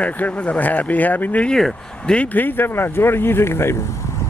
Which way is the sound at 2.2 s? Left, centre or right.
Left.